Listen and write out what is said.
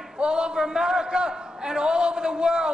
All over America and all over the world.